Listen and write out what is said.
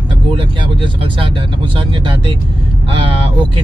Nagulat nga ako dyan sa kalsada na kung saan nga dati okay.